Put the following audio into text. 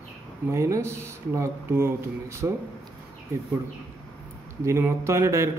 Minus log 2 అవుతుంది. So ఇప్పుడు దీని మొత్తాన్ని డైరెక్ట్.